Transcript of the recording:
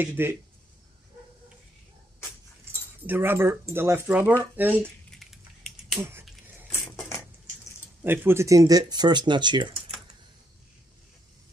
The rubber, the left rubber, and I put it in the first notch here.